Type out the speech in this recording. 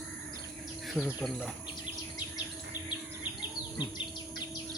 শুরু করলো।